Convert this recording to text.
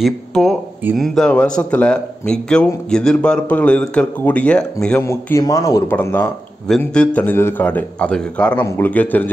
இப்போது இந்த வருஷத்தில் மிகவும் எதிர்பார்ப்புகள் இருக்கக்கூடிய மிக முக்கியமான ஒரு படம் தான் வெந்து தணிந்தது காடு. அதுக்கு காரணம் உங்களுக்கே தெரிஞ்சு.